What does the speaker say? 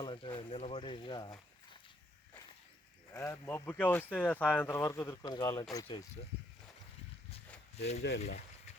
అంటే నిలబడి ఇంకా మబ్బుకే వస్తే సాయంత్రం వరకు తిరుక్కొని కావాలంటే వచ్చేయచ్చు. ఏం చేయాల?